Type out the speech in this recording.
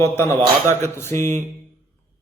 بہت دھنواد آ کہ تسیں۔